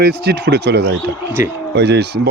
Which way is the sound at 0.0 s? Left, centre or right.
Right.